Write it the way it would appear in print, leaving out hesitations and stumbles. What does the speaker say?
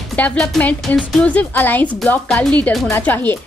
Development Inclusive Alliance bloc का leader होना चाहिए।